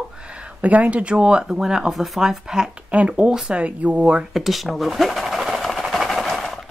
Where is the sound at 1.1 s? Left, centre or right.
Centre.